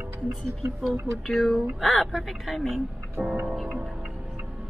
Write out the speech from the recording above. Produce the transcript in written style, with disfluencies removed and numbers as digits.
And see people who do, perfect timing.